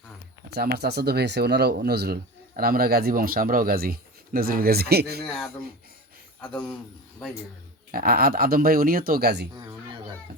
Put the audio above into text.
আচ্ছা, আমার চাচাতো ভাই আছে, ওনারাও নজরুল, আর আমরা গাজী বংশ, আমরাও গাজী, নজরুল গাজী। আদম আদম ভাই। আদম ভাই উনিও তো গাজী। হ্যাঁ, উনিও গাজী।